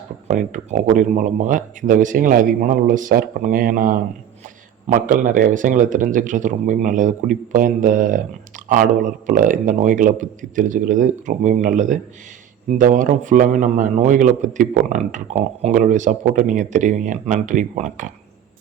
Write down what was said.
பண்ணிகிட்ருக்கோம் கொரியர் மூலமாக. இந்த விஷயங்களை அதிகமான அளவில் ஷேர் பண்ணுங்கள். ஏன்னா மக்கள் நிறைய விஷயங்களை தெரிஞ்சுக்கிறது ரொம்பவும் நல்லது. குறிப்பாக இந்த ஆடு வளர்ப்பில் இந்த நோய்களை பற்றி தெரிஞ்சுக்கிறது ரொம்பவும் நல்லது. இந்த வாரம் ஃபுல்லாகவே நம்ம நோய்களை பற்றி போடலான்ட்டு இருக்கோம். உங்களுடைய சப்போர்ட்டை நீங்கள் தெரிவிங்க. நன்றி, வணக்கம்.